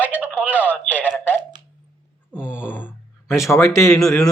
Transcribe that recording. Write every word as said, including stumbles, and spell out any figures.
সবাইকে তো ফোন দেওয়া হচ্ছে এখানে স্যার। ও, মানে সবাইটাই রিনিউ।